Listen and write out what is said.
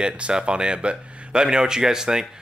And stuff on it. But let me know what you guys think.